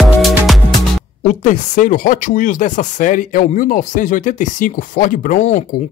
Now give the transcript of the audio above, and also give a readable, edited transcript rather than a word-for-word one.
O terceiro Hot Wheels dessa série é o 1985 Ford Bronco, um